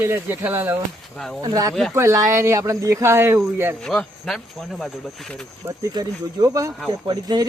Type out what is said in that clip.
એટલે જેઠાલાલ હવે. અને રાતનું કોઈ લાયા નહીં, આપણને દેખાય એવું યાર. ના, ફોન બાજુ બત્તી કરી. બત્તી કરીને જોજો બા, તે પડી જ નહીં.